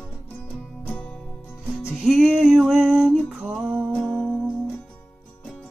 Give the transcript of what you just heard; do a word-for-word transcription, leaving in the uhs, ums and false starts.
To hear you when you call.